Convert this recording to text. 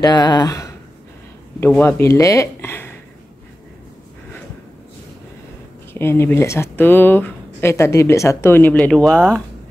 Ada dua bilik. Okey, ini bilik satu. Eh, tadi bilik satu, ini bilik dua.